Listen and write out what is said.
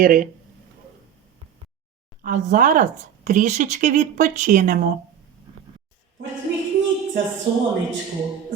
А зараз трішечки відпочинемо. Посміхніться, сонечку.